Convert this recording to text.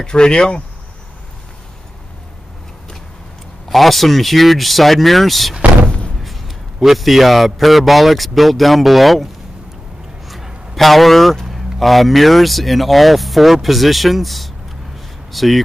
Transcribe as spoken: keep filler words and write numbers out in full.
Radio. Awesome huge side mirrors with the uh, parabolics built down below. Power uh, mirrors in all four positions, so you